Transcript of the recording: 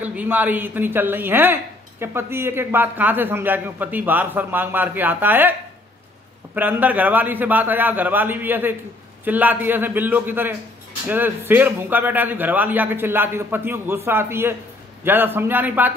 बीमारी इतनी चल रही है कि पति एक एक बात कहाँ से समझाए, क्योंकि पति बाहर सर मांग मार के आता है, फिर अंदर घरवाली से बात आ जाए, घरवाली भी ऐसे चिल्लाती है ऐसे बिल्लों की तरह, जैसे शेर भूखा बैठा है घरवाली आके चिल्लाती है, तो पतियों को गुस्सा आती है, ज़्यादा समझा नहीं पाते।